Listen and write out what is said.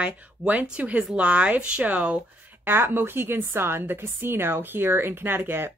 I went to his live show at Mohegan Sun, the casino here in Connecticut.